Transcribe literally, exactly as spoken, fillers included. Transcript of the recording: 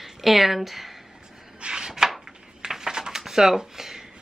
And so